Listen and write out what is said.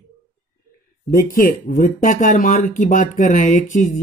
देखिए वृत्ताकार मार्ग की बात कर रहे हैं, एक चीज।